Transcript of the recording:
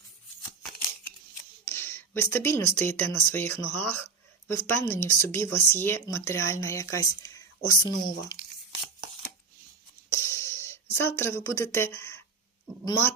Ви стабільно стоїте на своїх ногах, ви впевнені в собі, у вас є матеріальна якась основа. Завтра ви будете мати.